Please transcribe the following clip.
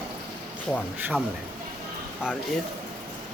Front সামনে। আর এর।